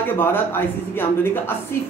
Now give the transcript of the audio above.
कि भारत आईसीसी की आमदनी का 80।